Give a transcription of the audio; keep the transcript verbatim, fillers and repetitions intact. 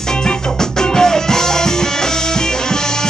Chico,